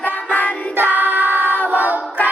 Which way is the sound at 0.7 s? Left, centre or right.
Right.